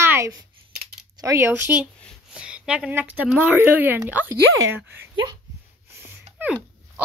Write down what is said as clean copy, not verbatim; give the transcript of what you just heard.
Sorry, Yoshi. Next to Mario again. Oh, yeah. Yeah.